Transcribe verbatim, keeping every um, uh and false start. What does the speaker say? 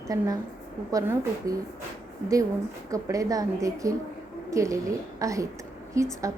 त्यांना उपरणं टोपी देऊन कपडे दान देखील केलेले आहेत. हीच.